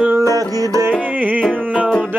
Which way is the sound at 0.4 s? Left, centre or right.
Right.